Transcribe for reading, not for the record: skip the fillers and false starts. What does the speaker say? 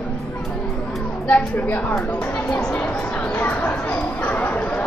咱是给二楼。